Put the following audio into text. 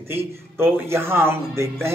थी। तो यहाँ हम देखते हैं।